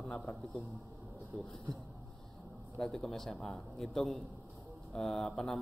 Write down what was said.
Pernah praktikum itu, praktikum SMA, ngitung apa.